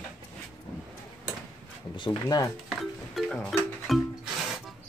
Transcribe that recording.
Busog na. Oh.